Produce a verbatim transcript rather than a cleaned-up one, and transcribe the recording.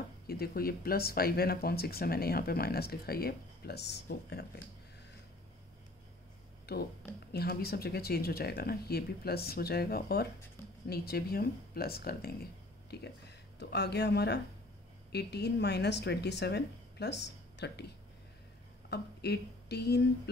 ये देखो ये plus five n upon six है, मैंने यहाँ पे माइनस लिखा, ये प्लस हो गया यहाँ पे, तो यहाँ भी सब जगह चेंज हो जाएगा ना, ये भी प्लस हो जाएगा और नीचे भी हम प्लस कर देंगे, ठीक है। तो आ गया हमारा eighteen minus twenty seven plus thirty. अब एटीन।